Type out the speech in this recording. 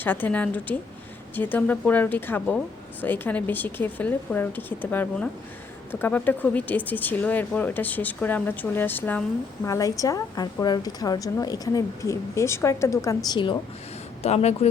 সাথে নান রুটি। যেহেতু আমরা পোড়া রুটি খাবো, সো এখানে বেশি খেয়ে ফেললে পোড়া রুটি খেতে পারবো না। তো কাবাবটা খুবই টেস্টি ছিল। এরপর ওটা শেষ করে আমরা চলে আসলাম মালাই চা আর পোড়া রুটি খাওয়ার জন্য। এখানে বেশ কয়েকটা দোকান ছিল, তো আমরা ঘুরে।